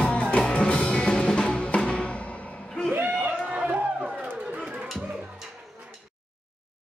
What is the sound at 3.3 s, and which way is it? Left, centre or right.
Run, right.